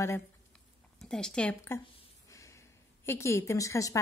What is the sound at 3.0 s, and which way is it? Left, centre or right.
A woman's voice, centre.